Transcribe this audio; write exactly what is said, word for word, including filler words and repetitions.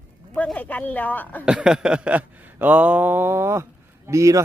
เบิ่งให้กันแล้ว อ๋อ ดีเนาะ